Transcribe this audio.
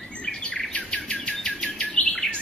(no speech)